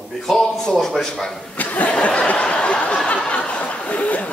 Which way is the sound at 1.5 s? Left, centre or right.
Left.